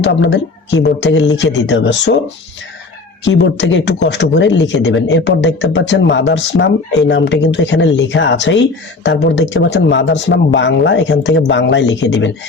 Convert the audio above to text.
আপনাদের কিবোর্ড থেকে লিখে দিতে হবে। সো কিবোর্ড থেকে একটু কষ্ট করে লিখে দেবেন। এরপর দেখতে পাচ্ছেন মাদার্স নাম, এই নামটা কিন্তু এখানে লেখা আছেই। তারপর দেখতে পাচ্ছেন মাদার্স নাম বাংলা, এখান থেকে বাংলায় লিখে দিবেন।